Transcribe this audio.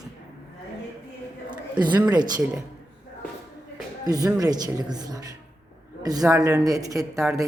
Üzüm reçeli. Üzüm reçeli kızlar. Üzerlerinde etiketlerde.